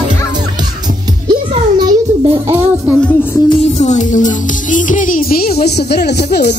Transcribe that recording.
Io sono una youtuber e ho tantissimi follower. Incredibile, io questo però lo sapevo.